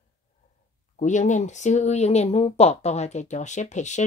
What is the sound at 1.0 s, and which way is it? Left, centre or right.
Speech, left.